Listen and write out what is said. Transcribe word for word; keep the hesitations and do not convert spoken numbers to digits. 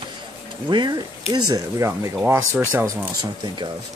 Where is it? We got Megaloceros. That was one I was trying to think of.